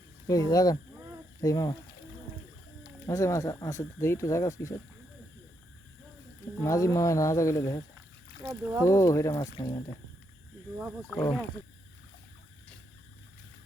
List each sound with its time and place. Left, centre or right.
0.3 s speech: centre
3.1 s speech: centre
6.6 s speech: centre
8.4 s speech: centre
8.8 s speech: centre
11.0 s speech: centre